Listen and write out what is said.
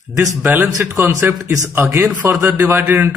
This balance sheet concept is again further divided into